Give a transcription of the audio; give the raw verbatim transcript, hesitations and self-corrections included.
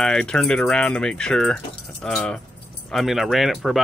I turned it around to make sure, uh, I mean, I ran it for about